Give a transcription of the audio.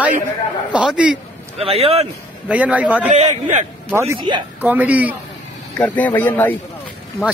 भाई बहुत ही भैयन भाई बहुत ही एक मिनट, बहुत ही कॉमेडी करते हैं भैयन भाई।